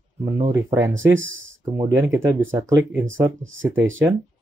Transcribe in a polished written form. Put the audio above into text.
menu references, kemudian kita bisa klik insert citation.